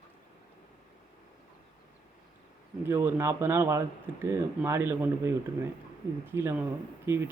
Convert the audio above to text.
இங்கே ஒரு 40 நாள் வளர்த்துட்டு மாடியில் கொண்டு போய் விட்டுருவேன். இது கீழே கீவிட்டு.